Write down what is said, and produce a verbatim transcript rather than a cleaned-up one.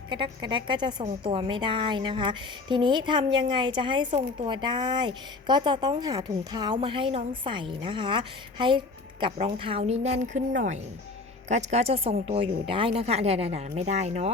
กระดักกระแดกก็จะทรงตัวไม่ได้นะคะ ทีนี้ทำยังไงจะให้ทรงตัวได้ ก็จะต้องหาถุงเท้ามาให้น้องใส่นะคะ ให้กับรองเท้านี่แน่นขึ้นหน่อย ก็ก็จะทรงตัวอยู่ได้นะคะเดี๋ยวๆไม่ได้เนาะ